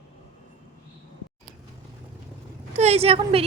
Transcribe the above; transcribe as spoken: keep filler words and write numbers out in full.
তো এই যে এখন বেরিয়ে।